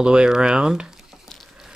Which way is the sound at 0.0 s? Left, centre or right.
Centre.